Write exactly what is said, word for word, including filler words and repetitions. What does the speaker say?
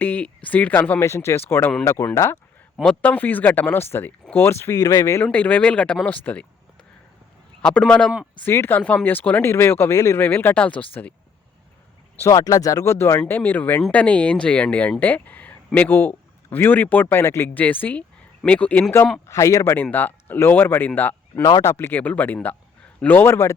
Seat confirmation చేసుకోవడం ఉండకుండా మొత్తం ఫీజు కట్టమని వస్తుంది. కోర్స్ ఫీ ఇరవై వేలు ఉంటే ఇరవై వేలు కట్టమని వస్తుంది. అప్పుడు మనం సీట్ కన్ఫర్మ్ చేసుకోవాలంటే ఇరవై ఒక వేలు ఇరవై వేలు కట్టాల్సి వస్తుంది. సో అట్లా జరగొద్దు అంటే మీరు వెంటనే ఏం చేయండి అంటే, మీకు వ్యూ రిపోర్ట్ పైన క్లిక్ చేసి మీకు ఇన్కమ్ హయ్యర్ పడిందా, లోవర్ పడిందా, not applicable పడిందా, లోవర్ పడితే.